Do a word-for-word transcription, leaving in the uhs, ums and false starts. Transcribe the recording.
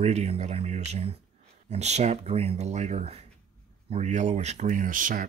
Viridian that I'm using, and sap green, the lighter, more yellowish green is sap.